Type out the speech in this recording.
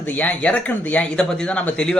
ஏன் இறக்குனது ஏன், இதை பத்தி தான் நம்ம தெளிவாக.